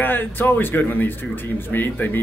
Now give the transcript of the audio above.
It's always good when these two teams meet. They meet.